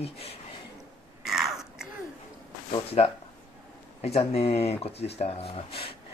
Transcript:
どっちだ。はい、残念。こっちでした。